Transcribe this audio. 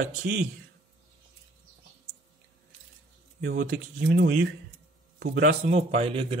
Aqui eu vou ter que diminuir pro braço do meu pai, ele é grande.